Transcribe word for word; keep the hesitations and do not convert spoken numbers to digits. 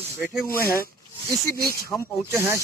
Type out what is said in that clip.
बैठे हुए हैं। इसी बीच हम पहुंचे हैं।